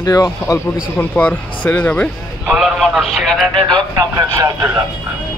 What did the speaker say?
অল্প কিছুক্ষণ পর ছেড়ে যাবে। মানুষ।